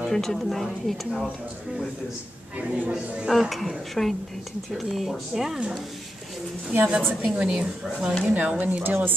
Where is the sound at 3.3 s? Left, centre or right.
Centre.